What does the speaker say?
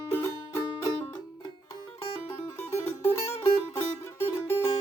(no speech)